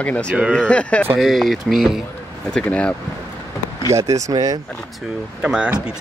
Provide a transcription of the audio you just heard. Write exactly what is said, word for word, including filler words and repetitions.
Yeah. Hey, it's me. I took a nap. You got this, man? I did too. Got my ass beat.